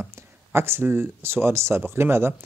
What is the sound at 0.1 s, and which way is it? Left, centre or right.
A man's voice, right.